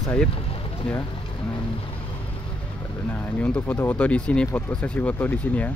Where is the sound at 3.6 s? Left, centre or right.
Left.